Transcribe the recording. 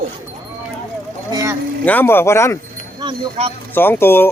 แม่ งามบ่พ่อท่าน งามอยู่ครับ สองตัว